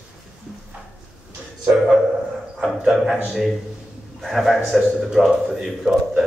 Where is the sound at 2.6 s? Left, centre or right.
Centre.